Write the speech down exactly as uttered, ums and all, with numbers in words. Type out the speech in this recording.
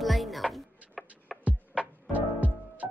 Apply now.